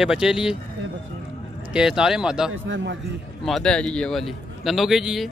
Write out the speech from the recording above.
ये बच्चे लिए के सारे मादा? इसमें मादी। मादा है जी ये वाली। दंदों के जी ये?